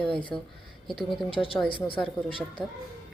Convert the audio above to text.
ठेवायचं, हे तुम्ही तुमच्या चॉईसनुसार करू शकता.